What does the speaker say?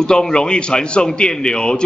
动容易传送电流。